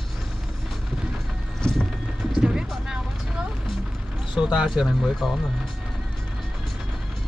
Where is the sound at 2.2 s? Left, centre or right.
Centre.